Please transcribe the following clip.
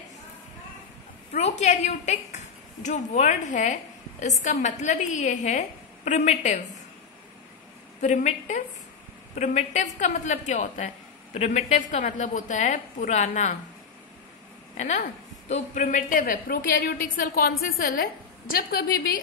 Prokaryotic जो word है इसका मतलब ही ये है primitive. Primitive, primitive का मतलब क्या होता है? प्रिमिटिव का मतलब होता है पुराना, है ना। तो प्रिमिटिव है। प्रोकैरियोटिक सेल कौन से सेल है? जब कभी भी